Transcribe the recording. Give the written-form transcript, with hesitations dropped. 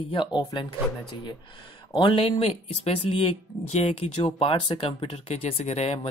या ऑफलाइन खरीदना चाहिए। ऑनलाइन में स्पेशली ये है कि जो पार्ट्स है कंप्यूटर के, जैसे कि रैम,